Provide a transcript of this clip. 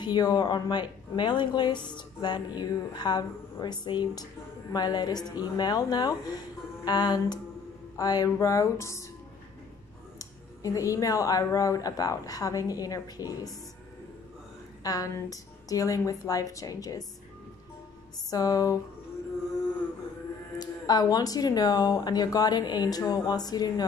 You're on my mailing list, then you have received my latest email now. And I wrote in the email, I wrote about having inner peace and dealing with life changes. So I want you to know, and your guardian angel wants you to know.